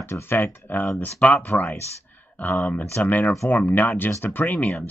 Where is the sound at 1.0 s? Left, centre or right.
Left.